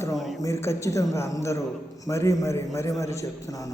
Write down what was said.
మీరు ఖచ్చితంగా అందరూ మరీ మరీ మరీ మరీ చెప్తున్నాను.